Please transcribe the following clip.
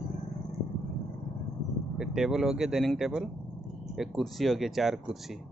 एक टेबल हो गया, डाइनिंग टेबल, एक कुर्सी हो गया, चार कुर्सी।